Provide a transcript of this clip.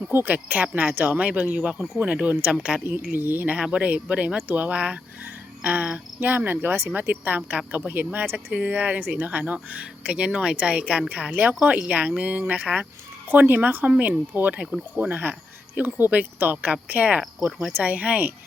คุณครูก็แคปหน้าจอมาให้เบิ่งอยู่ว่าคุณครูน่ะโดนจำกัดอีหลีนะคะบ่ได้มาตั๋วว่า ยามนั้นก็ว่าสิมาติดตามกลับก็บ่เห็นมาจักเทื่อจั่งซี้เนาะค่ะเนาะก็อย่าน้อยใจกันค่ะ แล้วก็อีกอย่างหนึ่งนะคะ คนที่มาคอมเมนต์โพสต์ให้คุณครูน่ะค่ะที่คุณครูไปตอบกลับแค่กดหัวใจให้